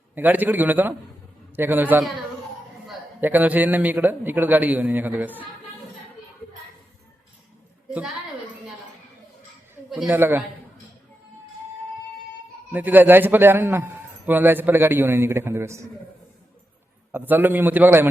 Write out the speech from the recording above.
गाडी तिकडे घेऊन येतो ना एखाद्या वेळेस. चाल. एखाद्या वेळेस येईन ना मी इकडं, इकडं गाडी घेऊन येईन एखाद्या वेळेस. ते जाणार आहे बाई पुण्याला. पुण्याला का? नाही, ते जायचं पहिले आणेन ना, पुण्याला जायचं पहिले गाडी घेऊन येईन इकडे एखाद्या वेळेस. आता चाललो मी मोतीबागला आहे.